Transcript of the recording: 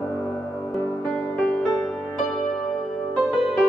(no speech)